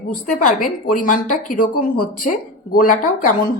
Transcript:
বুঝতে পারবেন পরিমাণটা কীরকম হচ্ছে, গোলাটাও কেমন।